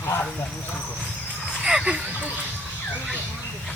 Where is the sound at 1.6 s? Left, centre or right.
Centre.